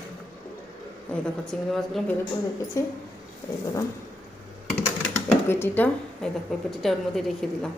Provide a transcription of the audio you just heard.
এই দেখো চিংড়ি মাছগুলো বের করে রেখেছি। এইবার এই পেটিটা, এই দেখো এই পেটিটা ওর মধ্যে রেখে দিলাম।